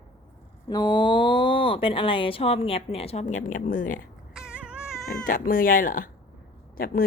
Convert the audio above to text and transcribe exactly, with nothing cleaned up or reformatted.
โน เป็นอะไรชอบแงบเนี่ย ชอบแงบแงบมือเนี่ย จับมือยายเหรอ จับมือ